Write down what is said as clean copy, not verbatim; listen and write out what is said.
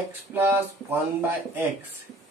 X plus 1 by x.